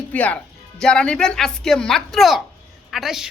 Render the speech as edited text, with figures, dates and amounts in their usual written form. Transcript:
Pair যারা নেবেন আজকে মাত্র 2800।